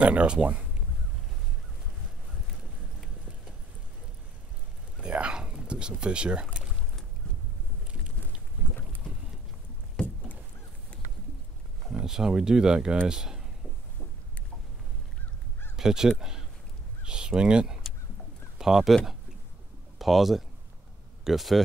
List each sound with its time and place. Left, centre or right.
0.0 s speech: right
5.0 s pour: right
11.9 s speech: centre
15.7 s speech: centre
20.0 s speech: centre